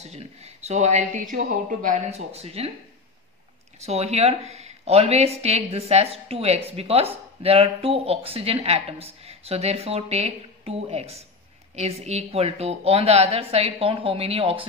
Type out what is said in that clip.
Oxygen. So I'll teach you how to balance oxygen. So here always take this as 2x because there are two oxygen atoms. So therefore take 2x is equal to, on the other side count how many oxygen.